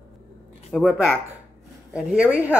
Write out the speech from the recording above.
And we're back. And here we have.